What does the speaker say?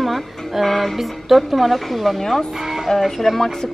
Ama biz 4 numara kullanıyoruz. Şöyle Maxi.